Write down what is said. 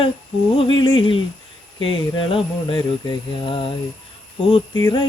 പൂവിളിയിൽ കേരളമുണരുകയായി. പൂത്തിറ.